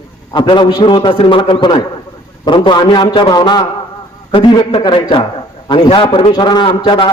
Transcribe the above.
आपल्याला उशीर होत असेल मला कल्पना आहे, परंतु आम्ही आमच्या भावना कधी व्यक्त करायच्या आणि ह्या परमेश्वरानं आमच्या.